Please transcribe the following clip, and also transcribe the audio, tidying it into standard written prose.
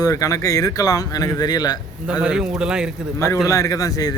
ஒரு கணக்கு இருக்கலாம், எனக்கு தெரியல. இந்த மாதிரியும் வீடெல்லாம் இருக்குது. இந்த மாதிரி வீடெல்லாம் இருக்க தான் செய்யுது.